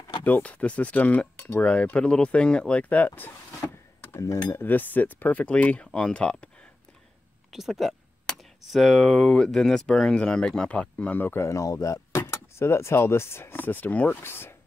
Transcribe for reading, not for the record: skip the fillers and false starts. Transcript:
Built the system where I put a little thing like that, and then this sits perfectly on top, just like that. So then this burns and I make my moka and all of that. So that's how this system works.